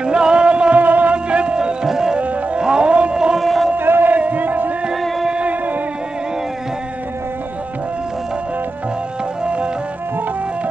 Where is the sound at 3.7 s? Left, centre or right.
Right.